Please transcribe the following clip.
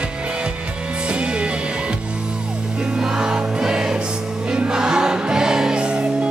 In my place, in my place.